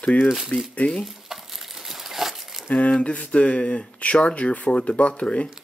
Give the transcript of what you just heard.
to USB-A, and this is the charger for the battery.